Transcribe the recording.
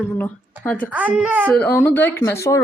Bunu. Hadi kızım. Onu dökme. Sonra.